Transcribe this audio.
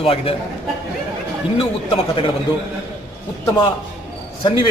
ಆಗಿದೆ. ಇನ್ನೂ ಉತ್ತಮ ಕಥೆಗಳು ಬಂದು ಉತ್ತಮ ಸನ್ನಿವೇಶ.